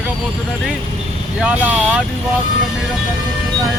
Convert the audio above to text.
జరగబోతున్నది. ఇవాళ ఆదివాసుల మీద జరుగుతున్న.